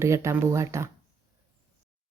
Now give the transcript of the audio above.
കെട്ടാൻ പോവാട്ടോ.